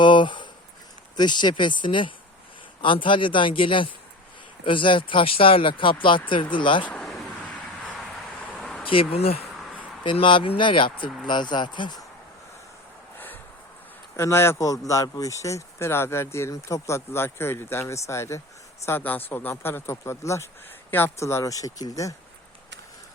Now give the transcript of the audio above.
O dış cephesini Antalya'dan gelen özel taşlarla kaplattırdılar. Ki bunu benim abimler yaptırdılar zaten. Ön ayak oldular bu işe. Beraber diyelim topladılar köylüden vesaire. Sağdan soldan para topladılar. Yaptılar o şekilde.